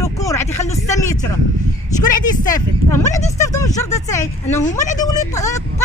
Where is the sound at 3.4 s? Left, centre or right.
Centre.